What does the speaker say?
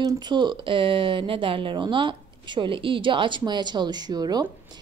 Ne derler ona? Şöyle iyice açmaya çalışıyorum.